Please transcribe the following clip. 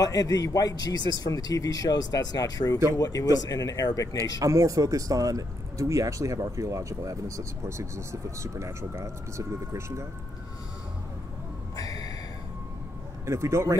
The white Jesus from the TV shows, that's not true. It was in an Arabic nation. I'm more focused on, do we actually have archaeological evidence that supports the existence of a supernatural God, specifically the Christian God? And if we don't right